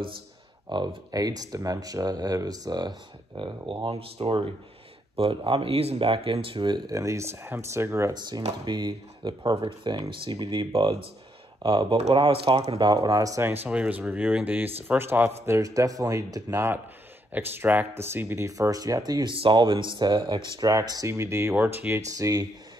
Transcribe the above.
Of AIDS dementia. It was a long story, but I'm easing back into it, and these hemp cigarettes seem to be the perfect thing, CBD buds. But what I was talking about when I was saying somebody was reviewing these, first off, there's definitely did not extract the CBD first. You have to use solvents to extract CBD or THC.